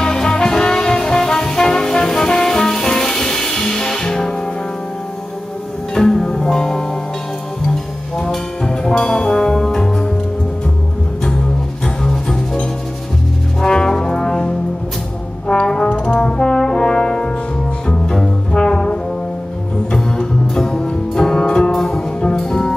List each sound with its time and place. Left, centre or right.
0.0 s brass instrument: centre
5.9 s music: centre
8.2 s music: centre
9.0 s brass instrument: centre
12.0 s music: centre
13.6 s brass instrument: centre
17.8 s double bass: centre
18.7 s brass instrument: left
19.9 s music: centre